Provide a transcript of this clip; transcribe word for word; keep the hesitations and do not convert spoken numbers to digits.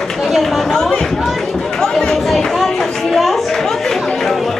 Το Γερμανό, το Βοταϊκά Τσατσίλας.